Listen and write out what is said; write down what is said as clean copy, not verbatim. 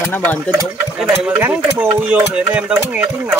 Nó bền kinh khủng. Cái này mà gắn cái bô vô thì anh em đâu có nghe tiếng nào.